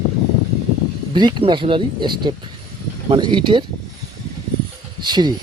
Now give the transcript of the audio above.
Brick masonry step, মানে ইটের সিঁড়ি।